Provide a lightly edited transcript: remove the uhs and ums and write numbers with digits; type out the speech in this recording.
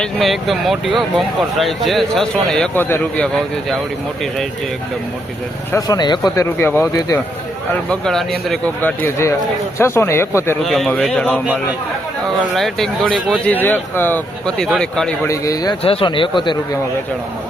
સાઈઝમાં એકદમ મોટી હો, બમ્પર સાઈઝ છે. 671 રૂપિયા ભાવ થયો છે. આવડી મોટી સાઈઝ છે, એકદમ મોટી સાઈઝ, 671 રૂપિયા ભાવ થયો છે. હાલ બગડાની અંદર કોક ગાંઠિયો છે. 671 રૂપિયામાં વેચાણો માલ. લાઇટિંગ થોડીક ઓછી છે, પત્તી થોડીક કાળી પડી ગઈ છે. 671 રૂપિયામાં વેચાણો માલ.